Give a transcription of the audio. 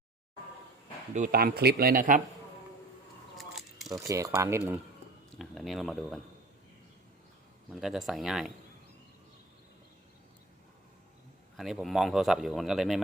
ดูตามคลิปเลยนะครับ โอเค คว้านนิดนึง ตอนนี้เรามาดูกัน มันก็จะใส่ง่าย อันนี้ผมมองโทรศัพท์อยู่มันก็เลยไม่